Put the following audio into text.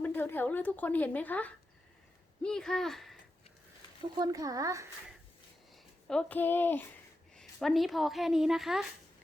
เป็นแถวๆเลยทุกคนเห็นไหมคะ นี่ค่ะ ทุกคนค่ะ โอเค วันนี้พอแค่นี้นะคะ